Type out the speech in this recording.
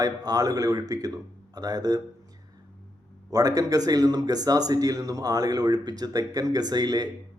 ആളുകളെ ഒഴിപ്പിക്കുന്നു. അതായത് വടക്കൻ ഗസയിൽ നിന്നും ഗസ സിറ്റിയിൽ നിന്നും ആളുകളെ ഒഴിപ്പിച്ച് തെക്കൻ ഗസയിലെ